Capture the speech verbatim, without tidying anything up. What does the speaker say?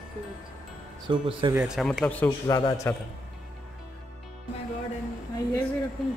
Soup उससे भी अच्छा, मतलब सूप ज़्यादा अच्छा था। My God, and ये भी रखूँ।